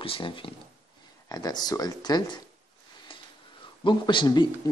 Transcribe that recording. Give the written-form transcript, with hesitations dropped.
Plus l'infini. هذا السؤال الثالث. Donc باش.